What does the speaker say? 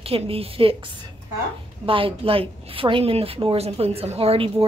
Can be fixed by like framing the floors and putting some Hardie board.